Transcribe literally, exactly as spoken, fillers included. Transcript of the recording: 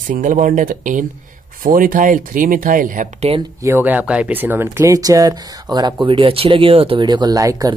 Single bond है तो ane, four ethyl three methyl heptane. ये हो गया आपका आईयूपीएसी नोमेनक्लेचर। अगर आपको वीडियो अच्छी लगी हो तो वीडियो को लाइक कर।